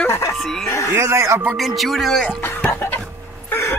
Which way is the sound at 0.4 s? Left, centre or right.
Centre.